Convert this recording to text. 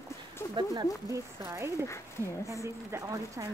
But not this side. Yes. And this is the only time.